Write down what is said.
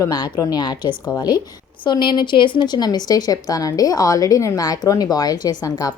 Macaroni add చేసుకోవాలి. So నేను చేసిన చిన్న మిస్టేక్ చెప్తానండి. ఆల్రెడీ నేను మ్యాక్రోని బాయిల్ చేశాను కాబట్టి.